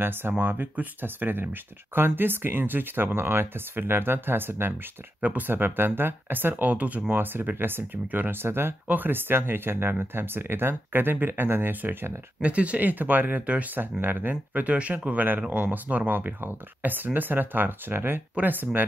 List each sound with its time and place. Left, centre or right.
0.0 s speech: right
12.4 s speech: centre